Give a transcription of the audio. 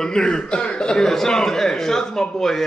Nigga. Yeah, shout out to X. Shout out to my boy.